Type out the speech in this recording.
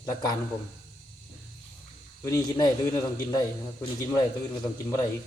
หลักการของผม ตัวนี้กินได้ตัวอื่นก็ต้องกินได้นะครับตัวนี้กินบ่ได้ตัวอื่นก็ต้องกินบ่ได้